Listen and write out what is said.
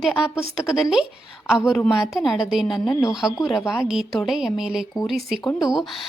ಆ ಪುಸ್ತಕದಲ್ಲಿ? ಅವರು ಮಾತನಾಡದೆ ನನ್ನನ್ನು ಹಗುರವಾಗಿ ತೊಡೆಯ ಮೇಲೆ ಕೂರಿಸಿಕೊಂಡು.